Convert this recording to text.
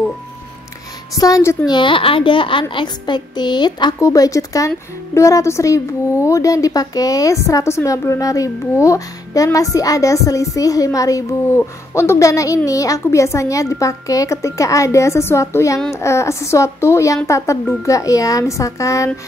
Selanjutnya ada unexpected, aku budgetkan 200.000 dan dipakai 195.000 dan masih ada selisih 5.000. Untuk dana ini aku biasanya dipakai ketika ada sesuatu yang tak terduga ya, misalkan